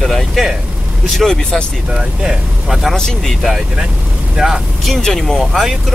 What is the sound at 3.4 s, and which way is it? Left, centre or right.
Speech, centre.